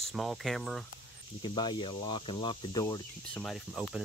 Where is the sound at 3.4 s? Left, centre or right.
Centre.